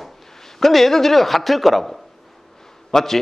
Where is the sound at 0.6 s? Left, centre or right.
Centre.